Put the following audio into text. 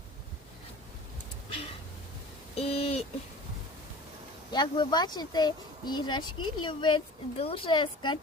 І, як ви бачите, їжачки люблять дуже.